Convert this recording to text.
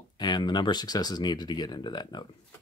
and the number of successes needed to get into that node.